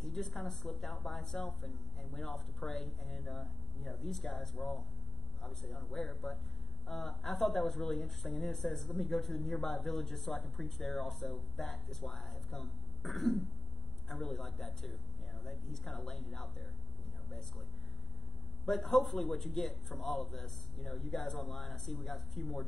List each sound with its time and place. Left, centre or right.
0.0 s speech: centre
4.6 s speech: left
5.4 s speech: centre
18.7 s speech: centre